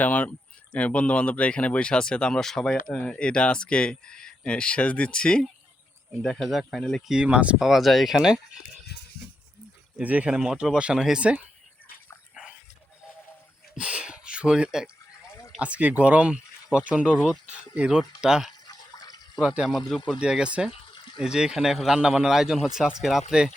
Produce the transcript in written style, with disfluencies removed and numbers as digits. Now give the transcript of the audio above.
আমার বন্ধু বান্ধবরা এখানে বসে আছে, তো আমরা সবাই এটা আজকে সেচ দিচ্ছি। দেখা যাক ফাইনালি কি মাছ পাওয়া যায় এখানে। এই যে এখানে মোটর বসানো হয়েছে। শরীর আজকে গরম, প্রচণ্ড রোদ, এই রোদটা পুরাটা আমাদের উপর দিয়ে গেছে। এই যে এখানে এখন রান্না বান্নার আয়োজন হচ্ছে আজকে রাত্রে।